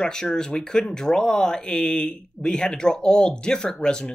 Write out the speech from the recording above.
Structures, we couldn't draw we had to draw all different resonance.